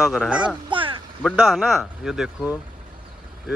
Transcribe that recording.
घर है ना, बड़ा है ना। ये देखो।